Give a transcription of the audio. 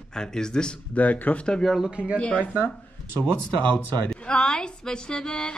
And is this the kofta we are looking at right now? So what's the outside? Rice, vegetable,